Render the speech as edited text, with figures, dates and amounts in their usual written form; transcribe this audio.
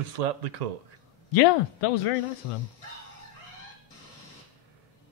Slap the cook. Yeah, that was very nice of him.